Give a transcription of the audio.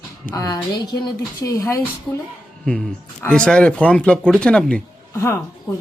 আর এইখানে দিচ্ছি এই হাই স্কুলে। SIR form fill up করেছেন আপনি? হ্যাঁ।